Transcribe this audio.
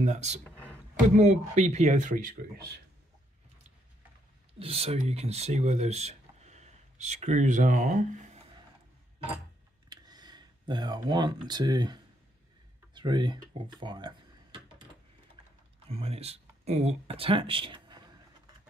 That's with more BP03 screws. Just so you can see where those screws are. They are 1, 2, 3, 4, 5. And when it's all attached,